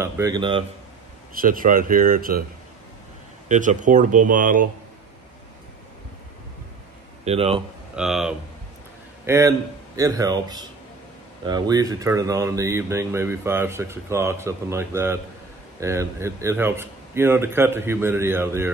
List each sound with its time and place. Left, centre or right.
0.0 s speech: centre
1.3 s speech: right
3.4 s speech: right
7.2 s speech: centre
7.9 s speech: centre